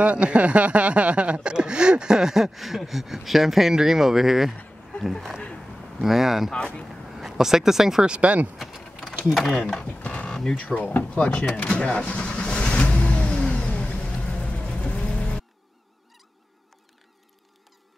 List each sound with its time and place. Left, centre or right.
0.0 s speech: right; by 6.5 s centre
6.5 s speech: centre
7.2 s speech: centre
8.1 s speech: right
8.5 s a sound: centre
9.2 s speech: centre
10.6 s speech: left
11.1 s vehicle: left